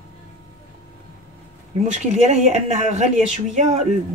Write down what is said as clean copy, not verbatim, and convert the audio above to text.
المشكل ديالها هي انها غالية شوية.